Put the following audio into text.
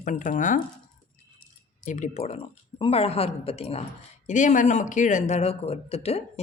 பண்ணுறோங்க, இப்படி போடணும். ரொம்ப அழகாக இருக்குது பார்த்தீங்களா? இதே மாதிரி நம்ம கீழே இந்த அளவுக்கு எடுத்துட்டு.